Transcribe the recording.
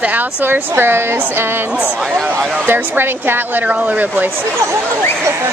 The Allosaurus Bros, and they're spreading cat litter all over the place.